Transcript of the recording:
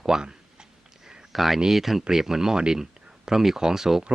ความ กายนี้ท่านเปรียบเหมือนหม้อดิน เพราะมีของโสโค